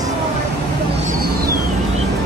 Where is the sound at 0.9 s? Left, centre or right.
Right.